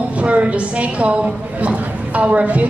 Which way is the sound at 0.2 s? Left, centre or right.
Right.